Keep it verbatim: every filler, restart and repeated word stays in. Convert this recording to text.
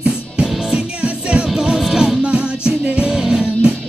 Sing your cell phones come marching in.